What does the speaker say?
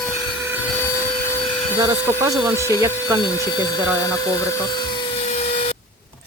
Зараз покажу вам ще, як камінчики збирає на ковриках.